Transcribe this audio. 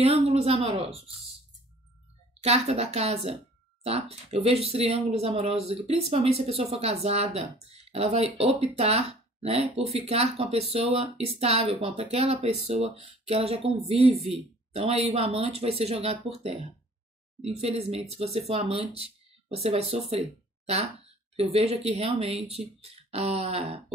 Triângulos amorosos. Carta da casa, tá? Eu vejo os triângulos amorosos aqui, principalmente se a pessoa for casada, ela vai optar, né, por ficar com a pessoa estável, com aquela pessoa que ela já convive. Então aí o amante vai ser jogado por terra. Infelizmente, se você for amante, você vai sofrer, tá? Porque eu vejo aqui realmente